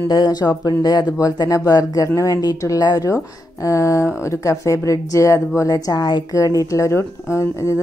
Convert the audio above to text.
ഷോപ്പുണ്ട്. അതുപോലെ തന്നെ ബർഗറിന് വേണ്ടിയിട്ടുള്ള ഒരു കഫേ ബ്രിഡ്ജ്, അതുപോലെ ചായക്ക് വേണ്ടിയിട്ടുള്ള ഒരു ഇത്.